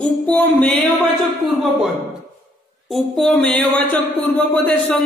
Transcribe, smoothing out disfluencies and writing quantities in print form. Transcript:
উপমেয়বাচক পূর্বপদ, উপমেয়বাচক পূর্বপদের সঙ্গে।